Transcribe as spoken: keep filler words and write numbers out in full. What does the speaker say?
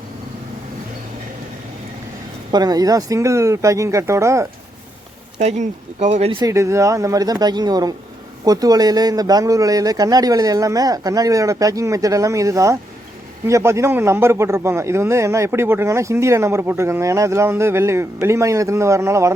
பாருங்கள், இதுதான் single packing கட்டோட packing cover. வெளி சைடு இதுதான். இந்த மாதிரி தான் பேக்கிங் வரும். கொத்து வளையல், இந்த பெங்களூர் வளையல், கண்ணாடி வளையல் எல்லாமே, கண்ணாடி வளையலோட பேக்கிங் மெத்தட் எல்லாமே இதுதான். இங்கே பார்த்தீங்கன்னா உங்களுக்கு நம்பர் போட்டிருப்பாங்க. இது வந்து என்ன எப்படி போட்டிருக்காங்கன்னா, ஹிந்தியில் நம்பர் போட்டிருக்காங்க. ஏன்னா இதெல்லாம் வந்து வெளி வெளி மாநிலத்திலேருந்து வரனால வட.